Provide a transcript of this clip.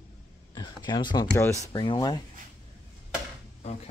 Okay, I'm just going to throw this spring away. Okay.